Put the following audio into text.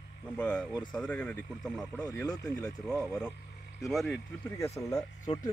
நம்ம ஒரு சதுர அடி கொடுத்தோம்னா கூட ஒரு 75 லட்ச ரூபா வரும். இது மாதிரி ட்ரிப் இரிகேஷனில் சொட்டு.